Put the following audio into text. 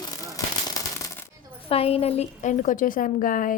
Finally ఎండ్కి వచ్చేసాం guys.